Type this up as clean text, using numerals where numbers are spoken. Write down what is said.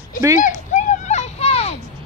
Be It's just on my head.